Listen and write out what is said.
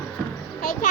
Heykel.